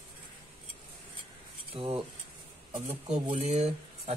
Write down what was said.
तो आप लोग को बोलिए।